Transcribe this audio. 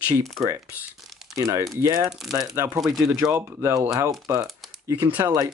cheap grips. You know, yeah, they'll probably do the job, they'll help, but you can tell they